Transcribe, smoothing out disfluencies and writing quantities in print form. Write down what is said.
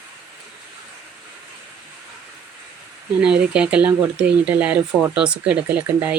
അങ്ങനെ അവർ കേക്കെല്ലാം കൊടുത്തു കഴിഞ്ഞിട്ട് എല്ലാവരും ഫോട്ടോസൊക്കെ എടുക്കലൊക്കെ ഉണ്ടായി.